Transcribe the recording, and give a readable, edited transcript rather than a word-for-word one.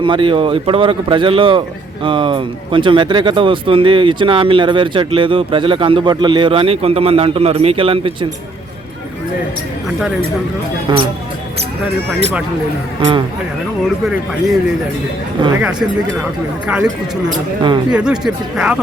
మరి ఇప్పటివరకు ప్రజల్లో కొంచెం వ్యతిరేకత వస్తుంది, ఇచ్చిన హామీలు నెరవేర్చట్లేదు, ప్రజలకు అందుబాటులో లేరు అని కొంతమంది అంటున్నారు. మీకు ఎలా అనిపించింది? అంటారు, ఎందుకంటారు? అంటారు, పని పాటలు లేదు. అది ఎలాగో ఓడిపోయారు, పని ఏం లేదు అడిగి అలాగే అసెంబ్లీకి రావట్లేదు, ఖాళీ కూర్చున్నారు. ఏదో స్టెప్ పేపర్.